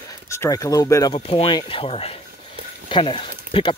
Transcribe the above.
Strike a little bit of a point or kind of pick up.